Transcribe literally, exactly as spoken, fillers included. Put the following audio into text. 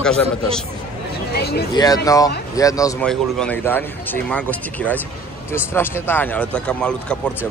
Pokażemy też jedno, jedno z moich ulubionych dań, czyli mango sticky rice. To jest strasznie tanie, ale taka malutka porcja.